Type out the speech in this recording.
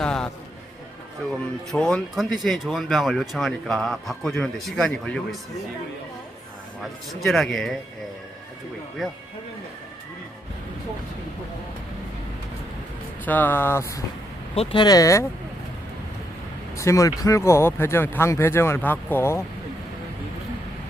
자, 조금 좋은 컨디션이 좋은 방을 요청하니까 바꿔주는데 시간이 걸리고 있습니다. 뭐 아주 친절하게 해주고 있고요. 자, 호텔에 짐을 풀고 방 배정을 받고.